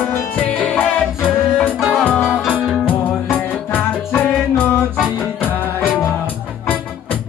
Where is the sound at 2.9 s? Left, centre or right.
Left.